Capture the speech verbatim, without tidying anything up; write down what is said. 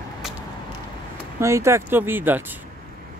No i tak to widać.